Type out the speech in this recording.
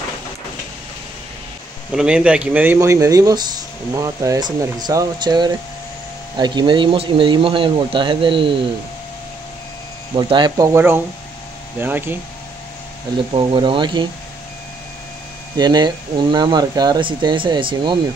Bueno, miren, aquí medimos y medimos. Vamos a estar desenergizado, chévere. Aquí medimos y medimos en el voltaje del voltaje power on. Vean aquí, el de power on aquí tiene una marcada resistencia de 100 ohmios.